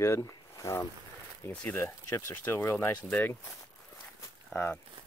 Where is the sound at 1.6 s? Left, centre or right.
Left.